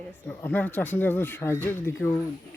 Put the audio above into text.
তো আপনারা চাচ্ছেন যে আপনাদের সাহায্য যদি কেউ।